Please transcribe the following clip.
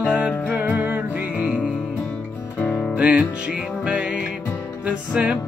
Let her lead. Then she made the simple.